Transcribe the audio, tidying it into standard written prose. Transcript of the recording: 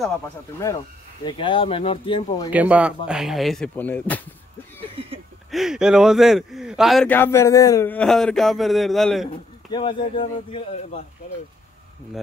Va a pasar primero. Y el que haga menor tiempo. ¿Quién va? Ay, a ese pone. Él lo va a hacer. A ver qué va a perder. A ver qué va a perder. Dale. ¿Qué va a hacer? ¿Qué va a hacer? Va, dale.